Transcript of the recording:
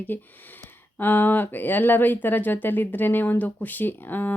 ಎಲ್ಲರೂ ಈ ಥರ ಜೊತೆಲಿದ್ರೇ ಒಂದು ಖುಷಿ.